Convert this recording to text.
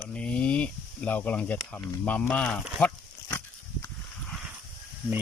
ตอนนี้เรากำลังจะทำมาม่าฮอต มี